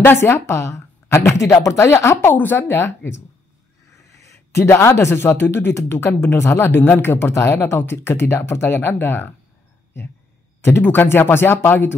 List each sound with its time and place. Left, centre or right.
0.0 s speech: left
4.2 s speech: left
10.6 s speech: left